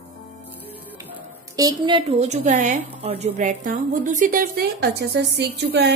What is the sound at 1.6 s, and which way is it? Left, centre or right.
A woman's voice, centre.